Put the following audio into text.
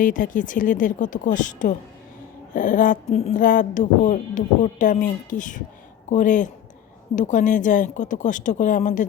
থাকি। ছেলেদের কত কষ্ট, রাত রাত দুপুর দুপুর টাইমে কি করে দোকানে যায়, কত কষ্ট করে আমাদের।